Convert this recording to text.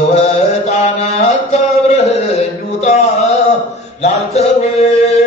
ወጣ አንተ አብረኸኝ ውጣ ላልተው።